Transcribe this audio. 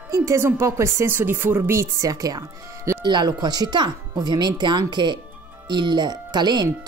Inteso un po' quel senso di furbizia che ha. La loquacità, ovviamente anche il talento.